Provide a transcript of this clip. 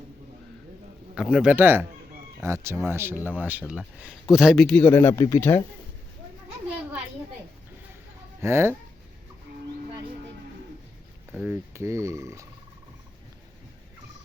আপনার বেটা? আচ্ছা, মাশাল্লাহ মাশাল্লাহ। কোথায় বিক্রি করেন আপনি পিঠা? হ্যাঁ, ওকে।